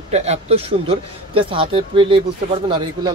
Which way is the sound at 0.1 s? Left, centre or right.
Right.